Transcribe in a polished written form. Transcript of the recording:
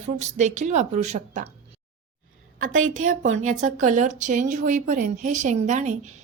Fruits देखील वापरू शकता. आता इथे आपण याचा कलर चेंज होईपर्यंत हे शेंगदाणे.